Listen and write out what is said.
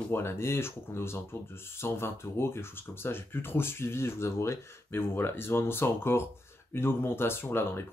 Euros à l'année, je crois qu'on est aux alentours de 120 euros, quelque chose comme ça. J'ai plus trop suivi, je vous avouerai, mais bon voilà, ils ont annoncé encore une augmentation là dans les